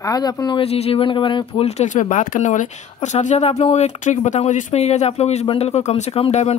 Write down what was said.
आज आप लोगों को इस इवेंट के बारे में फुल डिटेल्स में बात करने वाले और साथ ही साथ आप लोगों को एक ट्रिक बताऊंगा जिसमें आप लोग इस बंडल को कम से कम डायमंड।